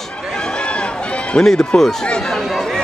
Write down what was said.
We need to push.